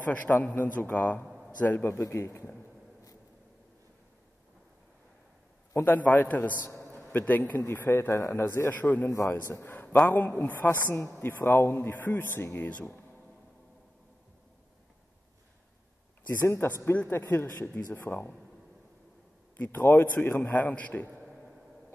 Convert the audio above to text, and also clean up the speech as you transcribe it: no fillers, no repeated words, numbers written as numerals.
Auferstandenen sogar selber begegnen. Und ein weiteres bedenken die Väter in einer sehr schönen Weise. Warum umfassen die Frauen die Füße Jesu? Sie sind das Bild der Kirche, diese Frauen, die treu zu ihrem Herrn steht.